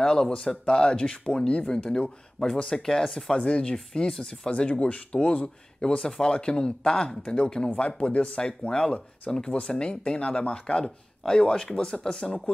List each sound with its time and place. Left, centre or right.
0.0 s speech: left
3.0 s speech: centre
3.3 s speech: left